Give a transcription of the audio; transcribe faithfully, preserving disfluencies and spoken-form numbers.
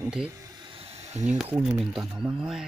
Cũng thế. Hình như khu nhà mình toàn hổ mang hoa.